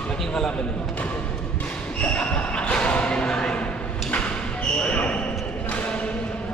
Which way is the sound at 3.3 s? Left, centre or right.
Left.